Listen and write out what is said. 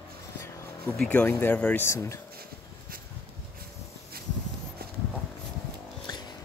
We'll be going there very soon.